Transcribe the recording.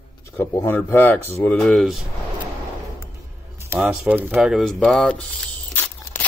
It's a couple hundred packs is what it is. Last fucking pack of this box.